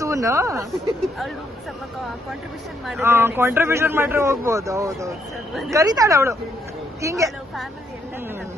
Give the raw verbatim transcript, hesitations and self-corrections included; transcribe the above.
ಅವಳು ಸ್ವಲ್ಪ ಕಾಂಟ್ರಿಬ್ಯೂಷನ್ ಮಾಡಿ. ಕಾಂಟ್ರಿಬ್ಯೂಷನ್ ಮಾಡ್ರೆ ಹೋಗ್ಬೋದು. ಹೌದು, ಕರೀತಾಳೆ ಅವಳು ಹಿಂಗೆ. ಫ್ಯಾಮಿಲಿ ಎಲ್ಲ.